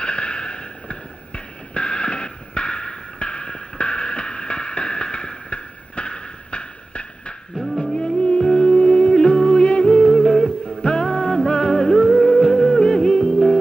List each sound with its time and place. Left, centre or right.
0.0 s a sound: left
7.8 s music: left
8.6 s music: left
10.1 s music: centre
10.4 s music: left
11.1 s music: centre
13.1 s music: left